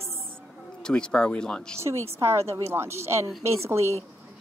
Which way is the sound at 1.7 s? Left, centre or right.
Right.